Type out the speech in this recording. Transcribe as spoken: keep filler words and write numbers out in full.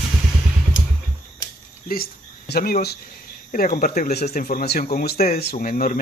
Listo. Mis amigos, quería compartirles esta información con ustedes. Un enorme